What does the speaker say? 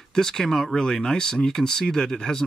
This came out really nice, and you can see that it hasn't